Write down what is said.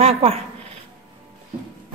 3 quả.